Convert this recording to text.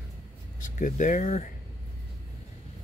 Looks good there.